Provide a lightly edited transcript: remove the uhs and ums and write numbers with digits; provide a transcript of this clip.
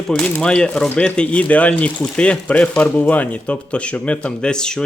Він має робити ідеальні кути при фарбуванні, тобто, щоб ми там десь щось.